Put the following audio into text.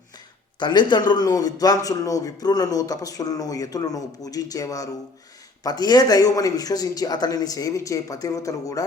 తల్లిదండ్రులను, విద్వాంసులను, విప్రులను, తపస్సులను, యతులను పూజించేవారు, పతియే దైవమని విశ్వసించి అతనిని సేవించే పతివ్రతలు కూడా.